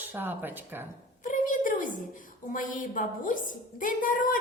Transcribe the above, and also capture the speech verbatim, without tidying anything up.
Шапочка. Привіт, друзі! У моєї бабусі день народження.